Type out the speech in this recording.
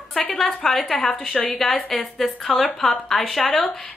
Second last product I have to show you guys is this ColourPop eyeshadow.